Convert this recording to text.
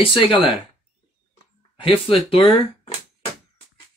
É isso aí, galera. Refletor.